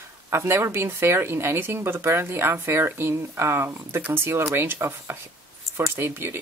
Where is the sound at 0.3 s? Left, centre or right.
Right.